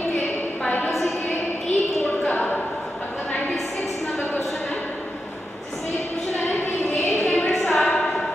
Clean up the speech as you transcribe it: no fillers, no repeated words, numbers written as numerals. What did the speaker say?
के बायोलॉजी के ई कोड का आपका 96 नंबर क्वेश्चन है, जिसमें ये पूछ रहे हैं कि male gametes are.